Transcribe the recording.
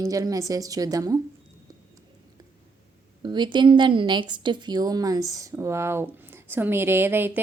Angel message చూద్దాము. Within the next few months, wow. So మీరు ఏదైతే